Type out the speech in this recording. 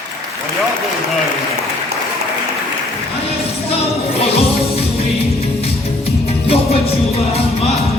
Моя Болгарія. А я став дорослий, то почула мати.